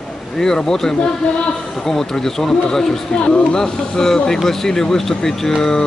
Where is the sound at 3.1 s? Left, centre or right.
Left.